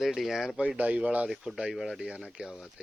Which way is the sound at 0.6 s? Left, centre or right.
Centre.